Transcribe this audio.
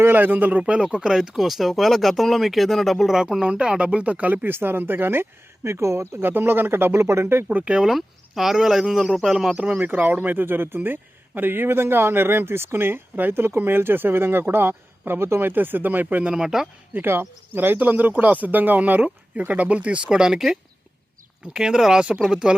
500 రూపాయలు ఒక్కొక్క రైతుకు వస్తాయి. ఒకవేళ గతంలో మీకు ఏదైనా డబ్బులు రాకుండా ఉంటే ఆ డబ్బులతో కలిపి ఇస్తారు, అంతేగాని మీకు గతంలో కనుక డబ్బులు పడింటే ఇప్పుడు కేవలం 6,500 రూపాయలు మాత్రమే మీకు రావడం అయితే జరుగుతుంది. మరి ఈ విధంగా నిర్ణయం తీసుకుని రైతులకు మేలు చేసే విధంగా కూడా ప్రభుత్వం అయితే సిద్ధమైపోయిందనమాట. ఇక రైతులందరూ కూడా సిద్ధంగా ఉన్నారు ఈ యొక్క డబ్బులు తీసుకోవడానికి. కేంద్ర రాష్ట్ర ప్రభుత్వాలు.